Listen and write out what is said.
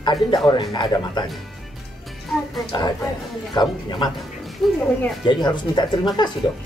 Ada enggak orang yang nggak ada matanya? Ada. Kamu punya mata? Punya. Jadi harus minta terima kasih dong.